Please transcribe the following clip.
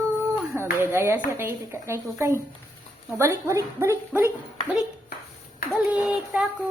Gaya-gaya siya kay Kukay. Oh, balik, balik, balik, balik, balik. Balik, Tako.